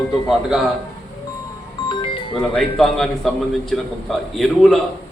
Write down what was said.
పాటుగా ఇవాళ రైతాంగానికి సంబంధించిన కొంత ఎరువుల